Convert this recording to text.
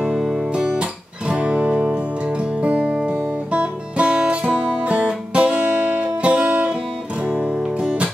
(no speech)